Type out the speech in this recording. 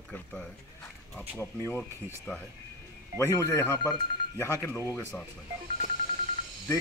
करता है, आपको अपनी ओर खींचता है। वही मुझे यहाँ पर यहाँ के लोगों के साथ लगा।